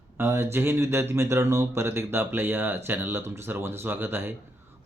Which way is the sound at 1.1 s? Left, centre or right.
Right.